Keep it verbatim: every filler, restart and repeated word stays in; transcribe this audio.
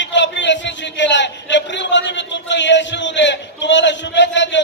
Trophy यशस्वी केलाय. April मध्ये मी तुमचं यश येऊ दे, तुम्हाला शुभेच्छा देतो.